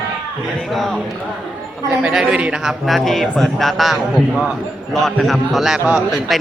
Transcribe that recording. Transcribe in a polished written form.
ทีนี้ก็ สำเร็จไปได้ด้วยดีนะครับ หน้าที่เปิด Data ของผมก็รอดนะครับ ตอนแรกก็ตื่นเต้น